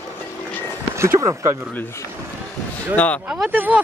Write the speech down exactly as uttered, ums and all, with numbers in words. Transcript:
Ты что прям в камеру лезешь? А. А вот его.